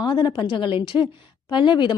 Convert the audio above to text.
சாதன பஞ்சங்கள் என்று பலவிதமான.